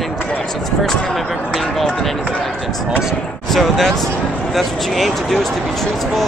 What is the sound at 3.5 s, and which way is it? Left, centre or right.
Speech, centre.